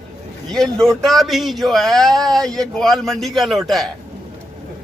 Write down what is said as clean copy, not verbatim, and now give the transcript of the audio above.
ये लोटा भी जो है ये ग्वाल मंडी का लोटा है।